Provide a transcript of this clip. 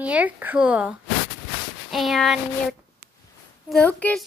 You're cool. And your Lucas.